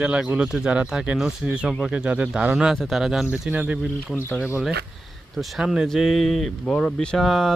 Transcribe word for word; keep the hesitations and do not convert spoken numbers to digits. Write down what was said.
জেলাগুলোতে যারা থাকে, নরসিংদী সম্পর্কে যাদের ধারণা আছে তারা জানবে চিনাদি বিল কোনটারে বলে। তো সামনে যেই বড় বিশাল।